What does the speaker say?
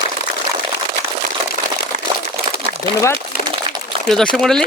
ধন্যবাদ প্রিয় দর্শক মণ্ডলী।